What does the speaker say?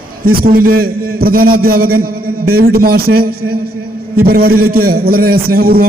ഈ സ്കൂളിന്റെ പ്രധാനാധ്യാപകൻ ഡേവിഡ് മാഷെ ഈ പരിപാടിയിലേക്ക് വളരെ സ്നേഹപൂർവ്വം.